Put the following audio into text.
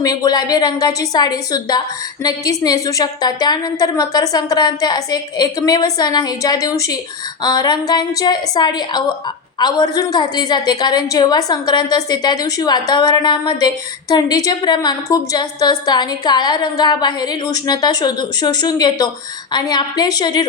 गुलाबी रंगाची साडीसुद्धा नक्कीच नेसू शकता. त्यानंतर मकर संक्रांत असे एकमेव सण आहे ज्या दिवशी रंगांच्या साडी आवर्जून घातली जाते, कारण जेव्हा संक्रांत असते त्या दिवशी वातावरणामध्ये थंडीचे प्रमाण खूप जास्त असतं आणि काळा रंग हा बाहेरील उष्णता शोषून घेतो आणि आपले शरीर.